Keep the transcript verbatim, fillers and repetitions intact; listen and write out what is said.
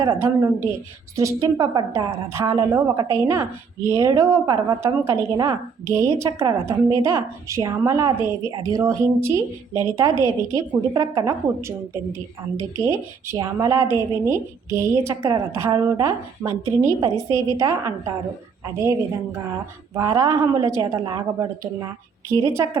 రథం నుండి సృష్టింపబడ్డ రథాలలో ఒకటైన ఏడవ పర్వతం కలిగిన గేయచక్ర రథం మీద శ్యామలాదేవి అధిరోహించి లలితాదేవికి కుడి ప్రక్కన కూర్చుంటుంది. అందుకే శ్యామలాదేవిని గేయచక్ర రథారూఢ మంత్రిని పరిసేవిత అంటారు. అదేవిధంగా వారాహముల చేత లాగబడుతున్న కిరిచక్ర.